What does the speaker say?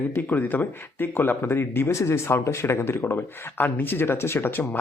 Tick করে দিতে হবে। টিক করলে আপনাদের এই ডিভাইসে যে সাউন্ডটা সেটা কিন্তু রেকর্ড হবে। আর নিচে যেটা আছে সেটা হচ্ছে।